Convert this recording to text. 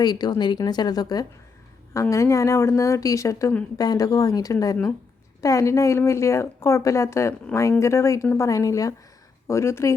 Rate വന്നിരിക്കുന്നത് ചിലതൊക്കെ. അങ്ങനെ ഞാൻ അവിടുന്ന് ടീഷർട്ടും പാൻറ്റൊക്കെ വാങ്ങിയിട്ടുണ്ടായിരുന്നു. പാൻറ്റിനായാലും വലിയ കുഴപ്പമില്ലാത്ത, ഭയങ്കര റേറ്റൊന്നും പറയാനില്ല. ഒരു 300.